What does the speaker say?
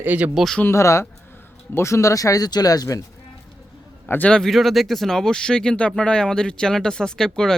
এই যে বসুন্ধরা শাড়িতে চলে আসবেন। আর যারা ভিডিওটা দেখতেছেন অবশ্যই কিন্তু আপনারা আমাদের চ্যানেলটা সাবস্ক্রাইব করে।